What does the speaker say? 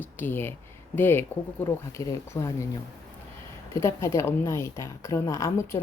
있기에 내 고국으로 가기를 구하느뇨. 대답하되 없나이다. 그러나 아무쪼록.